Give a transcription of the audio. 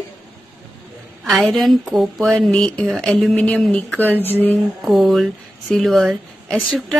Iron, copper, aluminium, nickel, zinc, coal, silver, etcetera.